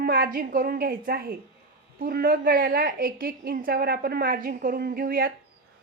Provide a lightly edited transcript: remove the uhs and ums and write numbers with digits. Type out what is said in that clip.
Margin करून घ्यायचं आहे. पूर्ण गळ्याला 1-1 इंचावर आपण मार्जिन करून घेऊयात.